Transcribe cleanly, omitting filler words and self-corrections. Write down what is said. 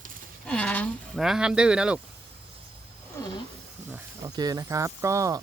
นะห้ามดื้อนะลูก โอเคนะครับก็